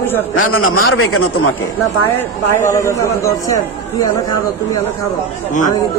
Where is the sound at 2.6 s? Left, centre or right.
Centre.